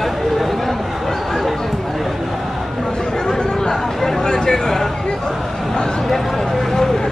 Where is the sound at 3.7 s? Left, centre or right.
Centre.